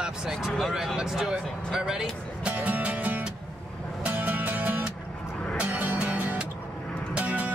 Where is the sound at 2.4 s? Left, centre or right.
Right.